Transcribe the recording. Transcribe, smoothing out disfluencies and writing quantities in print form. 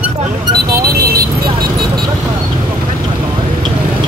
Phong cách mà nói.